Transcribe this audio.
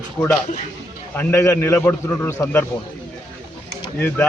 కూడా అండగా నిలబడుతున్నటువంటి సందర్భం. ఇది.